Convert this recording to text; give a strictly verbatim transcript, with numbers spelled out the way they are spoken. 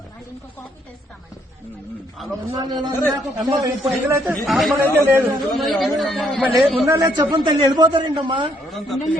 వాళ్ళు ఇంకో కాపీ తెస్తామంటున్నారు. అమ్మా, ఇప్పుడు ఇందులో అయితే నార్మల్ అయితే లేదు. అమ్మా, లేదు, ఉన్నా లేదు చెప్పండి తల్లి, వెళ్ళిపోతారేంటమ్మా?